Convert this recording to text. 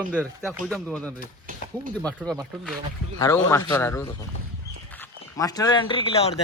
দের, তা কইতাম তোমার রে। খুব যে মাস্টার, মাস্টার, মাস্টার। আরো মাস্টার, আরো দেখো। মাস্টারের এন্ট্রি কিলা ওর।